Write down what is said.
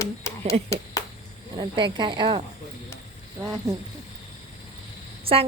อันนั้นแปลงไข่อ้อ ว่า สั่ง